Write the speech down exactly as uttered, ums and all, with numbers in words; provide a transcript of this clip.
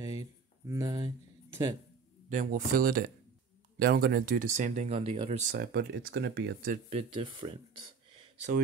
eight, nine, ten. Then we'll fill it in. Then I'm gonna do the same thing on the other side, but it's gonna be a bit different. So